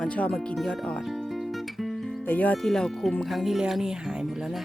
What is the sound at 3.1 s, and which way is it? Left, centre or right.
Speech, centre.